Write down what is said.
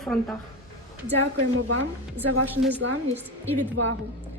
Фронтах. Дякуємо вам за вашу незламність і відвагу.